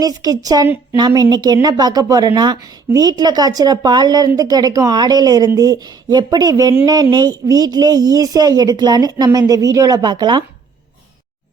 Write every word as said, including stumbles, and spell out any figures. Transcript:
Kitchen. நாம் இன்றைக்கி என்ன பார்க்க போகிறோன்னா, வீட்டில் காய்ச்சுற பால்லேருந்து கிடைக்கும் ஆடையிலேருந்து எப்படி வெண்ணெய், நெய் வீட்டிலே ஈஸியாக எடுக்கலான்னு நம்ம இந்த வீடியோவில் பார்க்கலாம்.